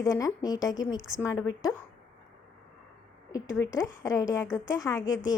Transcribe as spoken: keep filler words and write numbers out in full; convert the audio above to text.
ಇದನ್ನು ನೀಟಾಗಿ ಮಿಕ್ಸ್ ಮಾಡಿಬಿಟ್ಟು ಇಟ್ಬಿಟ್ರೆ ರೆಡಿ ಆಗುತ್ತೆ. ಹಾಗೆ.